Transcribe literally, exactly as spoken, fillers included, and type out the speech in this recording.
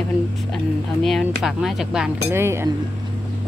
เพิ่นอันเฒ่าแม่มันฝากมาจากบ้านก็เลยอัน